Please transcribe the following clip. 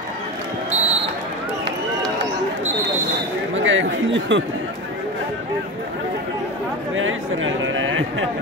मैं क्या। मैं इस तरह लड़ा है।